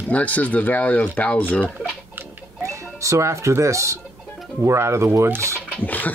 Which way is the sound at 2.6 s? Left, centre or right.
Right.